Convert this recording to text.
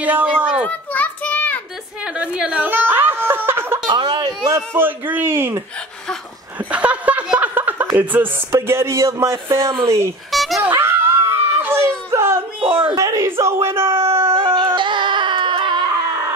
Yellow. Left hand. This hand on yellow. No. All right, left foot green. It's a spaghetti of my family. No. Ah, please done for. Benny's a winner. Yeah!